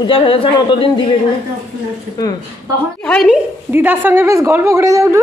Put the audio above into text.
পূজা ভেবেছেন অতদিন দিবে না। হয়নি, দিদার সঙ্গে বেশ গল্প করে যাও।